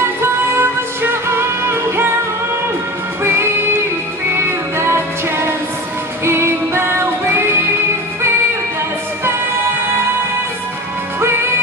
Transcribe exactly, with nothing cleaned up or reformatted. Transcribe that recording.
という瞬間。 We feel the chance. 今 We feel the space. We